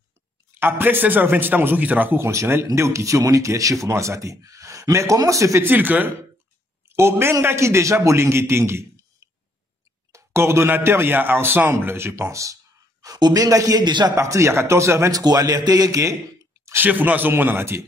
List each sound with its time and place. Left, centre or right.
0.6 s a man's voice: right
5.7 s a man's voice: right
10.1 s a man's voice: right
13.0 s a man's voice: right
14.1 s a man's voice: right
16.6 s speech: right